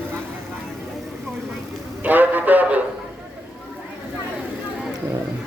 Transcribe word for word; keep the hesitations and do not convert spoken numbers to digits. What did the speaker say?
ইয়ে দিতে হবে।